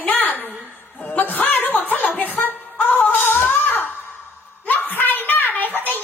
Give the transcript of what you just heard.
หน้าไหนมาฆ่าน้องหม่อมฉันเหรอเพคะ อ๋อ แล้วใครหน้าไหนเขาจะ